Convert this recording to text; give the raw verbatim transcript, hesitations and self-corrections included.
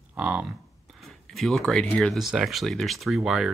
Um, if you look right here, this is actually, there's three wires.